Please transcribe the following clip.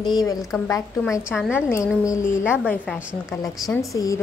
Welcome back to my channel. నేను మీ లీలా by fashion collections. ఈ